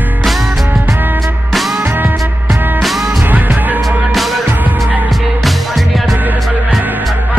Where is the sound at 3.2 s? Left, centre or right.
Right.